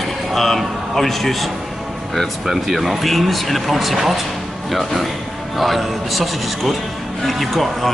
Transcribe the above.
Orange juice. It's plenty enough. Beans in a Poncy pot. Yeah. The sausage is good. You've got.